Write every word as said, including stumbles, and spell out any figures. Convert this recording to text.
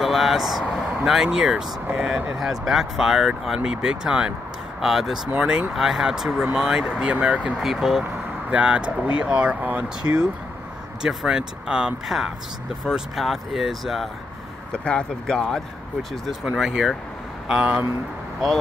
The last nine years, and it has backfired on me big time. Uh, this morning, I had to remind the American people that we are on two different um, paths. The first path is uh, the path of God, which is this one right here. Um, all